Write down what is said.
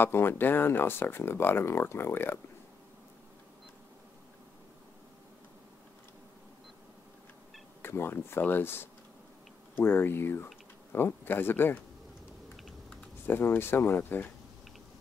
Up and went down. Now I'll start from the bottom and work my way up. Come on, fellas. Where are you? Oh, guy's up there. There's definitely someone up there.